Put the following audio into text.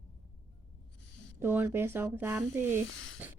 โดนไปสองสามที